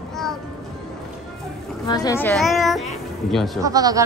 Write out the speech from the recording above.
まあ先生。行きましょう。パパが。